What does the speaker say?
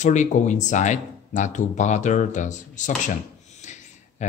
Fully go inside, not to bother the suction.